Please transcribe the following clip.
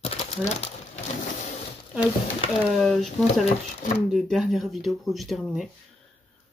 Voilà. Hop, je pense que ça va être une des dernières vidéos produits terminés.